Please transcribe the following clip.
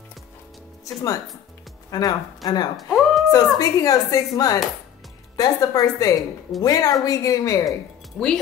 6 months. I know, I know. Ooh. So speaking of 6 months, that's the first thing. When are we getting married? We